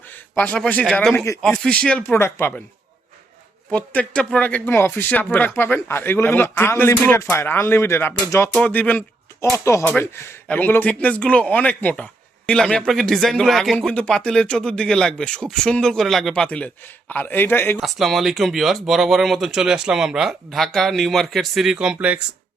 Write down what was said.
পাশাপাশি যারা নাকি অফিসিয়াল প্রোডাক্ট পাবেন, প্রত্যেকটা প্রোডাক্ট একদম অফিসিয়াল প্রোডাক্ট পাবেন। আর এগুলো কিন্তু unlimited fire, unlimited, আপনি যত দিবেন অত হবে। এবং থিকনেস গুলো অনেক মোটা। আমি আপনাকে ডিজাইনগুলো আগুন কিন্তু পাতিলের চতুর্দিকে লাগবে, খুব সুন্দর করে লাগবে পাতিলের। আর এইটা, আসসালামু আলাইকুম ভিউয়ার্স, বরাবরের মতন চলে আসলাম আমরা Dhaka new market city complex.